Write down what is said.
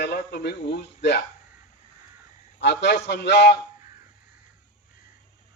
तुम्ही ऊस द्या. आता समजा.